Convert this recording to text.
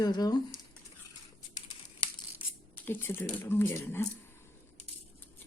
Getiriyorum yerine.